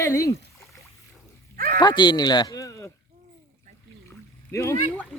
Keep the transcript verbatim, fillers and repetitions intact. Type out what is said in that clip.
ลิง ปลาจีนอีกเลย เออ เดี๋ยว